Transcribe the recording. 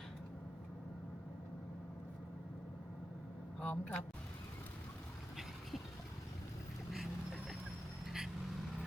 พร้อมครับ